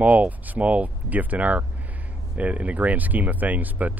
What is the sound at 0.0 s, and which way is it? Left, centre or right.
Speech, right.